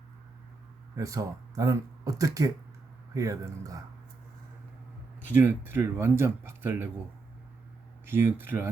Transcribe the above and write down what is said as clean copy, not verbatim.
그래서 나는 어떻게 해야 되는가? 기존의 틀을 완전 박살내고 기존의 틀을.